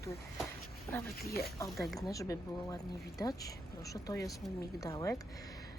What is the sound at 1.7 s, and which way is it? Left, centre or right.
Speech, centre.